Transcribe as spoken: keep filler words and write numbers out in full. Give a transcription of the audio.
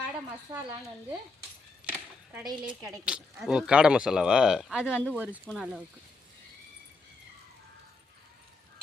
காடை மசாலான்னு வந்து கடையிலே கிடைக்குது. ஓ, காடை மசாலாவா? அது வந்து ஒரு ஸ்பூன் அளவுக்கு.